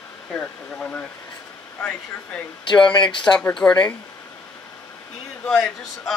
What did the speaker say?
Here, I got my knife. Alright, sure thing. Do you want me to stop recording? You can go ahead, just.